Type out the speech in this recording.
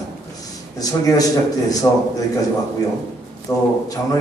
설계가 시작돼서 여기까지 왔고요. 또 장로.